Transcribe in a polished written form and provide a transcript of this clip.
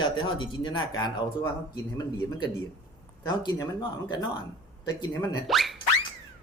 แล้วแต่เฮาสิจินตนาการเอา สมมุติว่าเฮากินให้มันดีดมันก็ดีด ถ้าเฮากินให้มันนอนมันก็นอน แต่กินให้มันเนี่ย